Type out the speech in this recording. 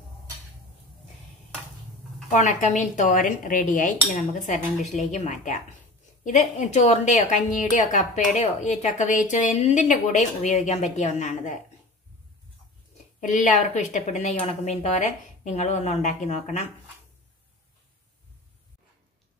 ഉണക്കമീൻ തോരൻ റെഡിയായി. ഇനി നമുക്ക് സെർവിങ് ഡിഷിലേക്ക് മാറ്റാം. ഇത് ചോറിന്റെയോ കഞ്ഞിയുടെയോ കപ്പയുടെയോ ഈ ചക്ക വേവിച്ചത് എന്തിന്റെ കൂടെയും ഉപയോഗിക്കാൻ പറ്റിയ ഒന്നാണിത്. എല്ലാവർക്കും ഇഷ്ടപ്പെടുന്ന ഈ ഉണക്കമീൻ തോരൻ നിങ്ങളും ഒന്ന് ഉണ്ടാക്കി നോക്കണം.